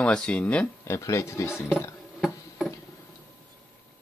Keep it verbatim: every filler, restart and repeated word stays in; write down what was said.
수 있는 L플레이트도 있습니다.